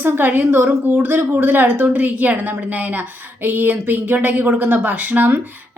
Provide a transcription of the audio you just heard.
കഴിയും തോറും കൂടുതൽ കൂടുതൽ അടുത്തുകൊണ്ടിരിക്കുകയാണ് നമ്മുടെ നയന. ഈ പിങ്കി ഉണ്ടാക്കി കൊടുക്കുന്ന ഭക്ഷണം.